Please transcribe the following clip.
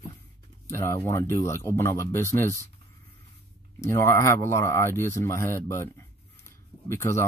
that I want to do, like open up a business. You know, I have a lot of ideas in my head, but because